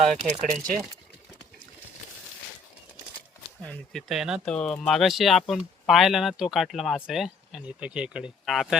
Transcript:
खेकड्यांचे. आणि तिथं आहे ना तो मागाशी आपण पाहिला ना तो काटला मासा आहे आणि इथं खेकडे. आता.